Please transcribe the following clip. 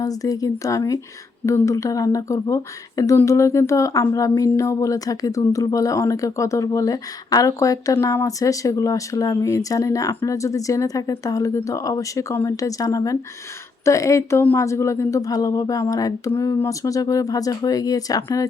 মাছ দিয়ে কিন্তু আমি দুন্দুলটা রান্না করব। এই দুন্দুলের কিন্তু আমরা মিন্নও বলে থাকি, দুন্দুল বলে, অনেকে কদর বলে, আরও কয়েকটা নাম আছে, সেগুলো আসলে আমি জানি না। আপনারা যদি জেনে থাকেন তাহলে কিন্তু অবশ্যই কমেন্টে জানাবেন। তো এই তো মাছগুলো কিন্তু ভালোভাবে আমার একদমই মচমচা করে ভাজা হয়ে গিয়েছে। আপনারা